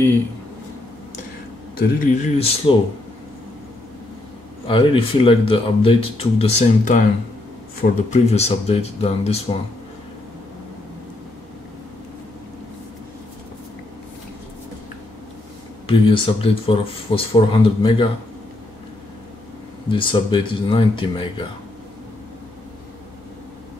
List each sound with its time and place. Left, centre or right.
1.8 s speech: left
4.6 s speech: centre
15.9 s speech: centre
19.9 s speech: centre